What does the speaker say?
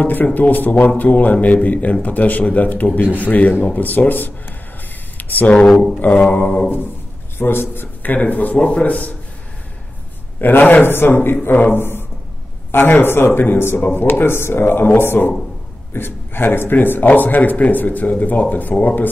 Different tools to one tool, and maybe and potentially that tool being free and open source. So first candidate was WordPress, and I have some opinions about WordPress. I also had experience with development for WordPress.